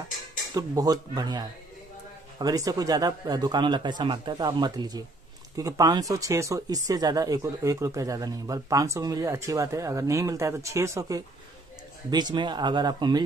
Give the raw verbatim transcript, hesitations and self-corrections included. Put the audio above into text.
तो बहुत बढ़िया है। अगर इससे कोई ज़्यादा दुकान वाला पैसा मांगता है तो आप मत लीजिए, क्योंकि पाँच सौ छः सौ इससे ज़्यादा एक, एक रुपया ज़्यादा नहीं। बस पाँच सौ में मिल जाए अच्छी बात है, अगर नहीं मिलता है तो छः सौ के बीच में अगर आपको मिल।